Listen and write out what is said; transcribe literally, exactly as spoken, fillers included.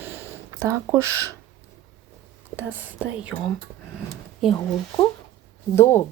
Також достаємо іголку. Добре.